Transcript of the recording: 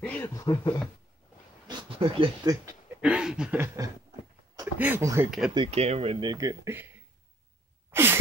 Look at the camera, nigga.